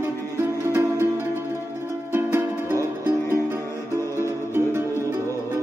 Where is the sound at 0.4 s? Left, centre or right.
Right.